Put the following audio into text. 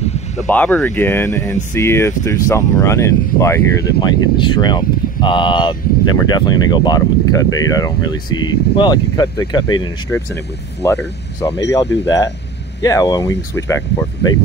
The bobber again and see if there's something running by here that might hit the shrimp. Then we're definitely gonna go bottom with the cut bait. I don't really see, well, I could cut the cut bait into strips and it would flutter. So maybe I'll do that. Yeah, well, we can switch back and forth with bait.